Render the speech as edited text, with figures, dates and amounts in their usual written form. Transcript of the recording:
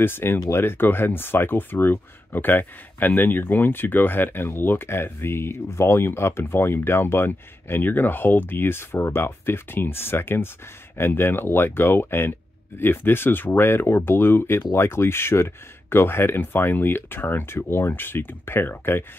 This in, let it go ahead and cycle through, okay? And then you're going to go ahead and look at the volume up and volume down button, and you're going to hold these for about 15 seconds and then let go. And if this is red or blue, it likely should go ahead and finally turn to orange so you can pair, okay?